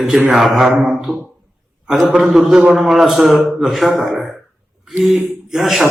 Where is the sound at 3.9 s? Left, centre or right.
Right.